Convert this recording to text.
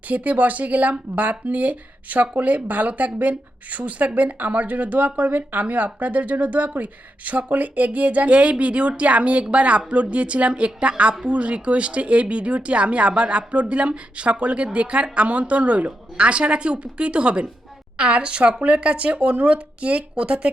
খেতে বসে গেলাম ভাত নিয়ে। সকলে ভালো থাকবেন, সুস্থ থাকবেন, আমার জন্য দোয়া করবেন, আমিও আপনাদের জন্য দোয়া করি। সকলে এগিয়ে যান। এই ভিডিওটি আমি একবার আপলোড দিয়েছিলাম একটা আপুর রিকোয়েস্টে, এই ভিডিওটি আমি আবার আপলোড দিলাম। সকলকে দেখার আমন্ত্রণ রইল, আশা রাখি উপকৃত হবেন। আর সকলের কাছে অনুরোধ, কে কোথা থেকে।